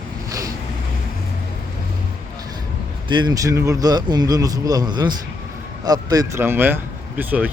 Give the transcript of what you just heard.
Diyelim şimdi burada umduğunuzu bulamadınız. Atlayın tramvaya. Bir sonraki